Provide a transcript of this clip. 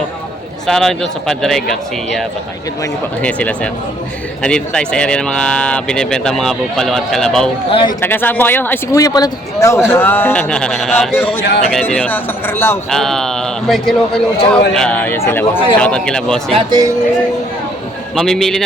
Sa araw nito sa Padre Garcia, Batangas. Good morning po. Ayan sila, sir. Nandito tayo sa area ng mga binibenta mga bupalo at kalabaw. Taga saan po kayo? Ay, si Kuya pala to. Daw sa Taga dito. Sa San Carlos. May kilo-kilo siya. Yan sila, boss. Shoutout kila bossing. Dating Mamimili na.